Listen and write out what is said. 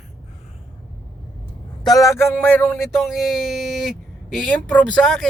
Talagang mayroon itong i-improve sa akin.